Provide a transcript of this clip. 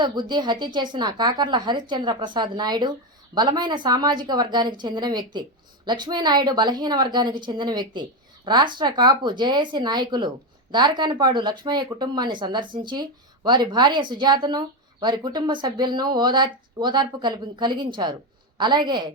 గుద్ది హత్య చేసిన కాకర్ల హరిశ్చంద్ర ప్రసాద్ నాయుడు బలమైన సామాజిక వర్గానికి చెందిన వ్యక్తి. లక్ష్మీనాయుడు బలహీన వర్గానికి చెందిన వ్యక్తి. రాష్ట్ర కాపు జేఏసీ నాయకులు దారకానిపాడు లక్ష్మయ్య కుటుంబాన్ని సందర్శించి వారి భార్య సుజాతను, వారి కుటుంబ సభ్యులను ఓదార్పు కలిగించారు. అలాగే.